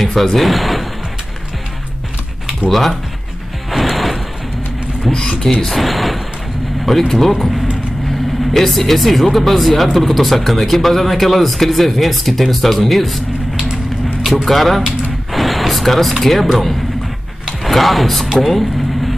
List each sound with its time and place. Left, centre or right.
0.0 s speech: centre
3.7 s music: centre
5.0 s speech: centre
5.6 s speech: centre
14.4 s speech: centre
17.6 s speech: centre
18.4 s vehicle: centre